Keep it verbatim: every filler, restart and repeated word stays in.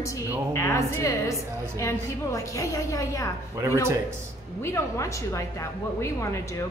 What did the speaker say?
No home as is, warranty, as is. And people are like, yeah, yeah, yeah, yeah. You know, Whatever it takes. We don't want you like that. What we want to do.